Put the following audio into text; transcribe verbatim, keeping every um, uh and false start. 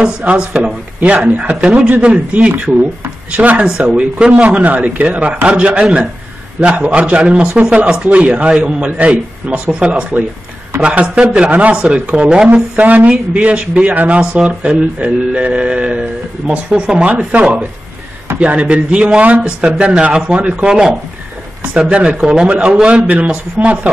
As following. يعني حتى نوجد ال D تو إيش راح نسوي؟ كل ما هنالك راح ارجع المن، لاحظوا، ارجع للمصفوفة الأصلية، هاي ام ال A، المصفوفة الأصلية. راح استبدل عناصر ال column الثاني بيش؟ بعناصر المصفوفة مال الثوابت. يعني بال D واحد استبدلنا، عفوا، ال column، استبدلنا ال column الأول بالمصفوفة مال الثوابت.